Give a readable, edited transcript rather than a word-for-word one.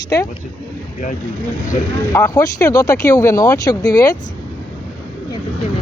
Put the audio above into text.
25. А хочете до такий віночок, дивіться? Ні, такі не.